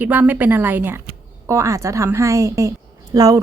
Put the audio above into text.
คิดว่าไม่เป็นอะไรเนี่ย ก็อาจจะทำให้ เรา